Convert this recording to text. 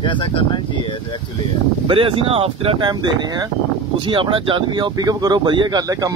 ऐसा करना ही चाहिए एक्चुअली। ਵੀਰੇ, ਅਸੀਂ ਨਾ ਹਫਤੇ ਦਾ ਟਾਈਮ ਦੇ ਰਹੇ ਹਾਂ, ਤੁਸੀਂ ਆਪਣਾ ਜਦ ਵੀ ਆਓ ਪਿਕਅਪ ਕਰੋ, ਵਧੀਆ ਗੱਲ ਹੈ ਕੰਮ।